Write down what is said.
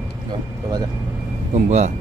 들어가자. 이건 뭐야?